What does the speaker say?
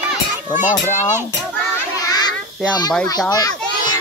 របស់ព្រះអង្គទាំង8កោដ។